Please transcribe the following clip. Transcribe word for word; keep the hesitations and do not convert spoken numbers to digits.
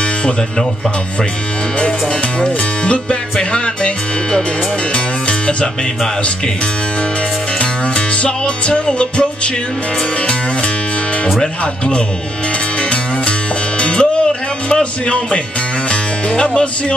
For that northbound freight. Northbound freight. Look back behind me Look back behind me. As I made my escape. Saw a tunnel approaching, a red hot glow. Lord, have mercy on me. Have mercy.